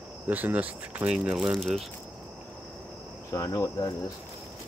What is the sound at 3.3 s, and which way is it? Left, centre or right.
Cricket, left.